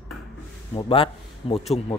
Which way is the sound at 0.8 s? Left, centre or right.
Left.